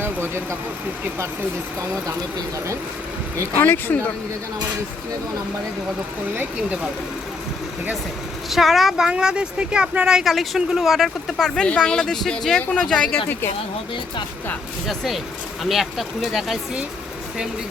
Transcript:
গজের কাপড় 50% ডিসকাউন্ট দামে পেয়ে যাবেন। এই অনেক সুন্দর। নিতে চান, আমাদের স্ক্রিনে দেওয়া নাম্বারে যোগাযোগ করলে কিনতে পারবেন, ঠিক আছে? সারা বাংলাদেশ থেকে আপনারা এই কালেকশনগুলো অর্ডার করতে পারবেন, বাংলাদেশের যে কোনো জায়গা থেকে। কালার হবে চারটা, ঠিক আছে? আমি একটা খুলে দেখাইছি, সেম।